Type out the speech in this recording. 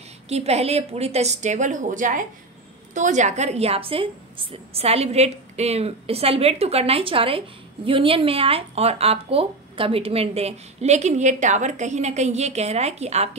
कि पहले ये पूरी तरह स्टेबल हो जाए तो जाकर ये आपसे सेलिब्रेट तो करना ही चाह रहे, यूनियन में आए और आपको कमिटमेंट दें। लेकिन ये टावर कहीं ना कहीं ये कह रहा है कि आपके